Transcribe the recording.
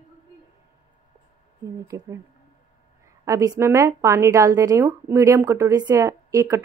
ये देखिए फ्रेंड, अब इसमें मैं पानी डाल दे रही हूँ। मीडियम कटोरी से एक कटोरी।